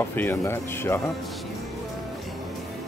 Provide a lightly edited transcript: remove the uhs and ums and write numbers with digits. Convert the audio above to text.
Coffee in that shop.